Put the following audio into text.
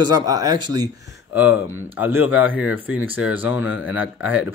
Because I live out here in Phoenix, Arizona, and I had to